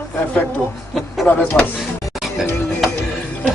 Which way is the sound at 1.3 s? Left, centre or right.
Left.